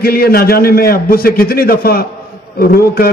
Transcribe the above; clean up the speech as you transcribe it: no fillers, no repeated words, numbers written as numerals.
के लिए ना जाने मैं अब्बू से कितनी दफा रो कर।